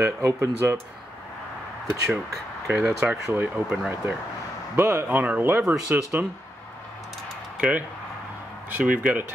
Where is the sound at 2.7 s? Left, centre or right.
Right.